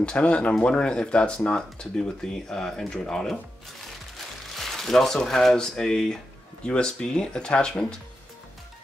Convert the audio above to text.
Antenna, and I'm wondering if that's not to do with the Android Auto. It also has a USB attachment.